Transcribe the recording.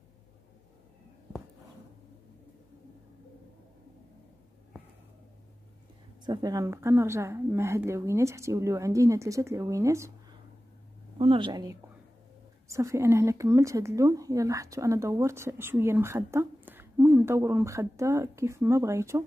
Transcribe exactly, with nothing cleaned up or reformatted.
صافي غنبقى نرجع مع هاد العوينات حتى يوليو عندي هنا ثلاثة العوينات ونرجع لكم. صافي أنا هنا كملت هاد اللون. الا لاحظتوا أنا دورت شوية المخدة، المهم دوروا المخدة كيف ما بغيتو.